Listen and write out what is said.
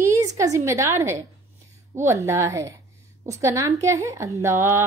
चीज़ का जिम्मेदार है वो अल्लाह है। उसका नाम क्या है? अल्लाह।